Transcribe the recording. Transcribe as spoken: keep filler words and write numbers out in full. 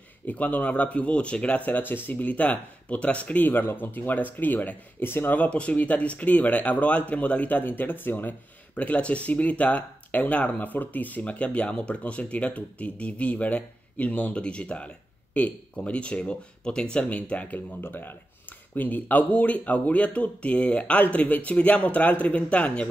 E quando non avrà più voce, grazie all'accessibilità, potrà scriverlo, continuare a scrivere, e se non avrò possibilità di scrivere avrò altre modalità di interazione, perché l'accessibilità è un'arma fortissima che abbiamo per consentire a tutti di vivere il mondo digitale e, come dicevo, potenzialmente anche il mondo reale. Quindi auguri, auguri a tutti e altri, ci vediamo tra altri vent'anni.